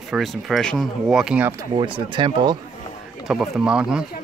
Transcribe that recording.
First impression, walking up towards the temple, top of the mountain.